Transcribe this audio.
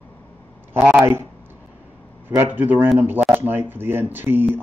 Hi. Forgot to do the randoms last night for the NT.